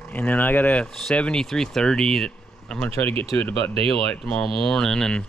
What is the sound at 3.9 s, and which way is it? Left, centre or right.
Speech, centre.